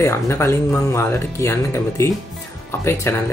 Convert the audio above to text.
යන්න කලින් මං ඔයාලට කියන්න කැමතියි අපේ channel.